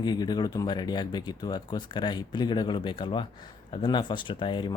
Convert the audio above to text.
ಗಿಡಗಳು ತುಂಬ ರೆಡಿ ಆಗಬೇಕಿತ್ತು. ಅದಕ್ಕೋಸ್ಕರ ಹಿಪ್ಪಲಿ ಗಿಡಗಳು ಬೇಕಲ್ವಾ, ಅದನ್ನು ಫಸ್ಟ್ ತಯಾರಿ.